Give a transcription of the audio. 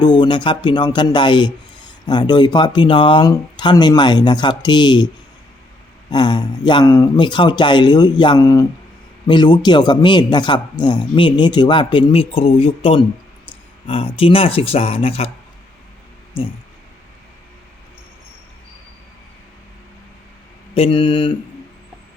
ดูนะครับ พี่น้องท่านใด โดยเฉพาะพี่น้องท่านใหม่ๆนะครับที่ ยังไม่เข้าใจหรือยัง ไม่รู้เกี่ยวกับมีดนะครับมีดนี้ถือว่าเป็นมีดครูยุคต้น ที่น่าศึกษานะครับ เป็น